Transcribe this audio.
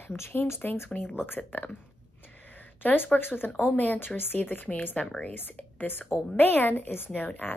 Him change things when he looks at them. Jonas works with an old man to receive the community's memories. This old man is known as